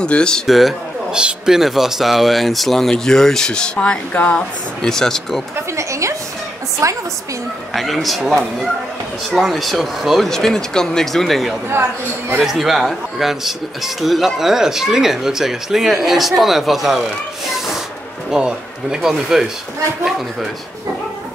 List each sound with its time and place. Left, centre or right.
0.0 s speech: centre
0.5 s speech: centre
1.1 s speech: centre; by 4.4 s left
4.8 s speech: centre
5.8 s a sound: right
6.8 s a woman's voice: right
7.7 s speech: centre
11.7 s a man's voice: right
12.4 s speech: centre
18.3 s speech: centre